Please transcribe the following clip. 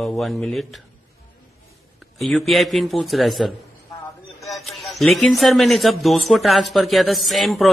1 minute, UPI pin पूछ रहा है सर। लेकिन सर मैंने जब दोस्त को ट्रांसफर किया था सेम।